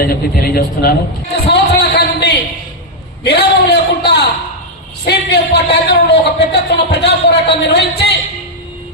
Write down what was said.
చెప్పి తెలియజేస్తున్నాను. సంవత్సరాల నుండి విరామం లేకుండా సిపిఎం పార్టీ ఆధ్వర్యంలో ఒక పెద్ద ఎత్తున ప్రజా పోరాటం నిర్వహించి.